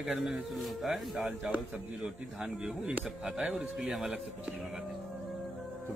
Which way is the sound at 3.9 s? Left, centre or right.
Centre.